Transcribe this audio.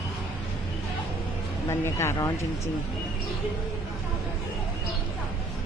บรรยากาศร้อนจริง ๆ